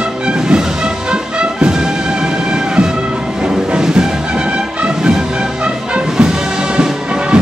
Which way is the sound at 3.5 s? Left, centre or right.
Centre.